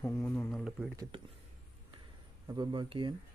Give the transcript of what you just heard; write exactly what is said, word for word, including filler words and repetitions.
പൊങ്ങുന്നു എന്നുള്ള പേടിച്ചിട്ട്. അപ്പോൾ ബാക്കി ഞാൻ.